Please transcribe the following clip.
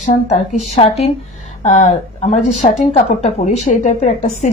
Turkish satin, আমরা যে satin কাপড়টা পরি সেই টাইপের একটা।